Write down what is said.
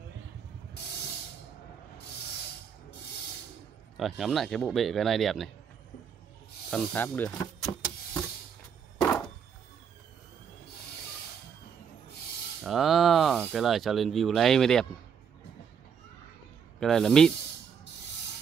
Rồi, ngắm lại cái bộ bệ cái này đẹp này. Thân tháp được. Đó, cái này cho lên view này mới đẹp. Cái này là mịn.